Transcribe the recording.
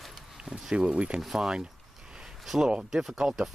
Let's see what we can find. It's a little difficult to